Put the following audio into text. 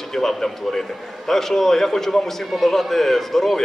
Діла будемо творити. Так що я хочу вам усім побажати здоров'я.